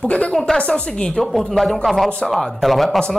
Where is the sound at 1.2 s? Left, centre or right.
Centre.